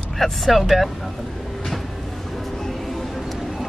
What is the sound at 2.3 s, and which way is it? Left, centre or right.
Music, centre.